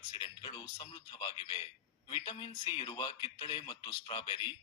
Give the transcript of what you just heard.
ಆಕ್ಸಿಡೆಂಟ್ಗಳು ಸಮೃದ್ಧವಾಗಿವೆ. Vitamin C ಇರುವ ಕಿತ್ತಳೆ ಮತ್ತು ಸ್ಟ್ರಾಬೆರಿ.